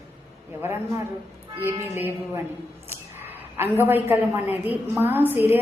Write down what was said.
ఎవరన్నారు ఏమీ లేవు అని? అంగవైకల్యం అనేది మా శరీర.